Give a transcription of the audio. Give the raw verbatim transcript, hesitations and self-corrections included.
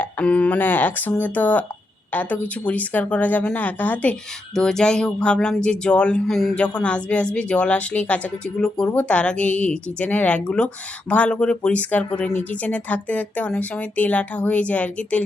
মানে একসঙ্গে তো এত কিছু পরিষ্কার করা যাবে না একা হাতে। তো যাই হোক, ভাবলাম যে জল যখন আসবে আসবে, জল আসলেই কাচাকুচিগুলো করবো, তার আগে এই কিচেনের র্যাকগুলো ভালো করে পরিষ্কার করে নিই। কিচেনে থাকতে থাকতে অনেক সময় তেল আঠা হয়ে যায় আর কি, তেল।